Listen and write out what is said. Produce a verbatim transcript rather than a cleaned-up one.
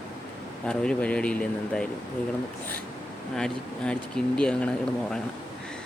വേറെ ഒരു പരിപാടിയില്ലെന്ന് എന്തായാലും പോയി കിടന്ന് അടിച്ച് അടിച്ച് കിണ്ടി അങ്ങനെ കിടന്ന് ഉറങ്ങണം.